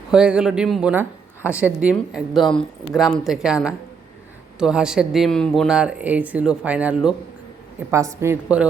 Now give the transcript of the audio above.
হয়ে গেল ডিম বোনা, হাঁসের ডিম একদম গ্রাম থেকে আনা। তো হাঁসের ডিম বোনার এই ছিল final look. 5 minute পরে।